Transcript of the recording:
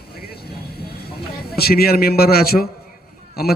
Senior মেম্বাররা আছো, আমার।